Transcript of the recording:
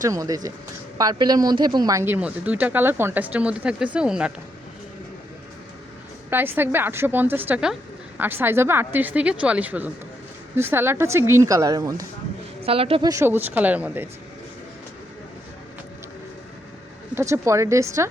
মধ্যে যে পার্পেলের মধ্যে এবং বাঙ্গির মধ্যে দুইটা কালার কন্ট্রাস্টের মধ্যে থাকতেছে ওড়নাটা। প্রাইস থাকবে 850 টাকা আর সাইজ হবে 38 থেকে 44 পর্যন্ত। কিন্তু স্যালাডটা হচ্ছে গ্রিন কালারের মধ্যে, স্যালাডটা হবে সবুজ কালারের মধ্যে। এটা হচ্ছে পরের ড্রেসটা।